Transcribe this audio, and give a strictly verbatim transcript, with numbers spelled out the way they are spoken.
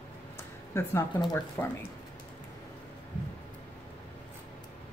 That's not gonna work for me.